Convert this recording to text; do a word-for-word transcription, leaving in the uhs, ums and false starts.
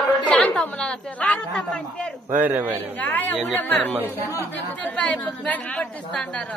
శాంతమ్మ నా పేరు. వేరే వేరే ఏం చెప్తారమ్మా? మెట్లు పట్టిస్తాండారు.